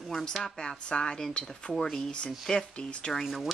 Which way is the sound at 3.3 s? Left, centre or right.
Centre.